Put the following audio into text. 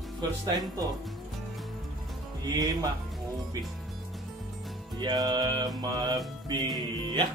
First time to. Yema ube. Yamabiya.